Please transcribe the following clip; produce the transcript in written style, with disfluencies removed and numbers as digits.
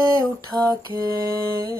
उठा के।